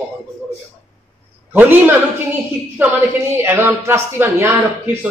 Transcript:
বহন কৰিবলগীয়া হয়। ধনী মানুহখিনি, শিক্ষিত মানুহখিনি এজন ট্ৰাষ্টি বা ন্যায়ৰক্ষীৰ।